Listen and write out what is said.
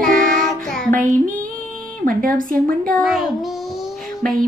ไม่มีเหมือนเดิมเสียงเหมือนเดิม ไม่มี ไม่